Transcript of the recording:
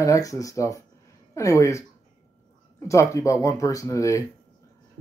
X's stuff. Anyways, I'll talk to you about one person today.